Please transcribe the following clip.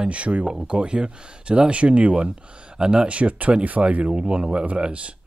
And show you what we've got here. So that's your new one, and that's your 25-year-old one or whatever it is.